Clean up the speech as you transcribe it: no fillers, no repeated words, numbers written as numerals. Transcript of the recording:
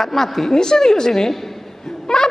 Mati. Ini serius ini.